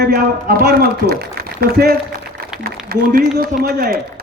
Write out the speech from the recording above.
आभार मानतो. तसेच गोंधळी जो समाज आहे.